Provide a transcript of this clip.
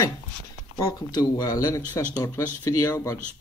Hi, welcome to LinuxFest Northwest video about the